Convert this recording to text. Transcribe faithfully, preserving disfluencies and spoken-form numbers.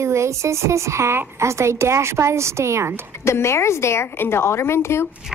He raises his hat as they dash by the stand. The mayor is there, and the alderman too.